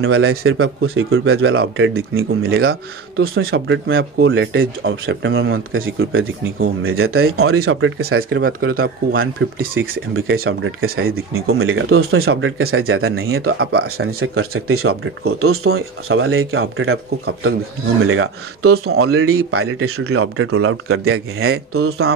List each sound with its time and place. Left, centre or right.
0.0 s speech: right
8.7 s speech: right
9.2 s speech: right
9.8 s speech: right